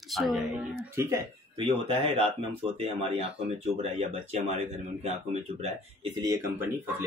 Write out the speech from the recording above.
आ जाएगी। ठीक है, तो ये होता है रात में हम सोते हैं, हमारी आंखों में चुभ रहा है, या बच्चे हमारे घर में उनकी आंखों में चुभ रहा है, इसलिए कंपनी।